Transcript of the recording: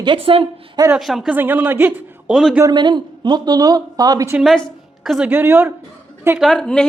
Geçsen her akşam kızın yanına git. Onu görmenin mutluluğu paha biçilmez. Kızı görüyor, tekrar nehir.